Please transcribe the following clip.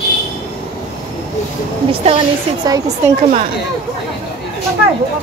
20 थाखानि सिप्स जाहैखिसदों खोमा।